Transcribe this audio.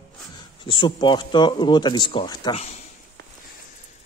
Il supporto ruota di scorta.